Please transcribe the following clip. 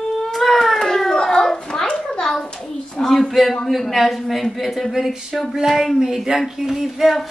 Ik wil ook mijn cadeau iets Je bent muk naast mijn bed, daar ben ik zo blij mee. Dank jullie wel.